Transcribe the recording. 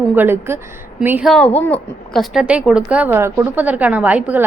உங்களுக்கு மிகவும் கஷ்டத்தை கொடுப்பதற்கான வாய்ப்புகள்.